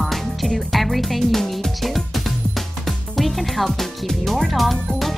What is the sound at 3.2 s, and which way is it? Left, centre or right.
Speech, centre.